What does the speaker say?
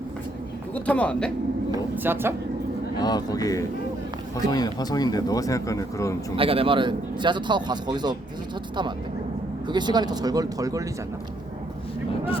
그거 타면 안 돼? 뭐? 지하철? 아, 거기 화성인데 너가 생각하는 그런 좀. 아니, 그러니까 내 말은 지하철 타고 가서 거기서 셔틀 타면 안 돼? 그게 시간이 더 덜 걸리지 않나?